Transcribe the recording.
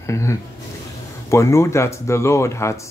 But know that the Lord hath